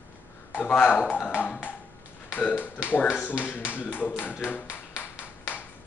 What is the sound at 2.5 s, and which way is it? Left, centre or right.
Speech, left.